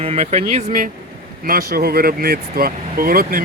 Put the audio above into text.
Механізмі нашого виробництва поворотний.